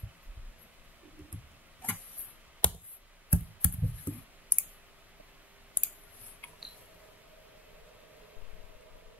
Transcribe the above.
(no speech)